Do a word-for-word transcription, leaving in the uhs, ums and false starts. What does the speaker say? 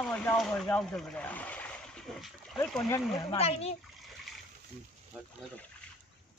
ꯌꯥꯎꯕ ꯌꯥꯎꯗꯕꯗ ꯂꯣꯏ ꯀꯣꯟꯁꯤꯟꯈ꯭ꯔ ꯃꯥꯜꯂꯦ꯫